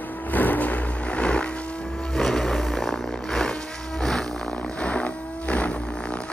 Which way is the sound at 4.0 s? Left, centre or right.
Centre.